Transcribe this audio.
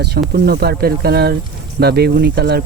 সম্পূর্ণ purple colour বা বেগুনি কালার।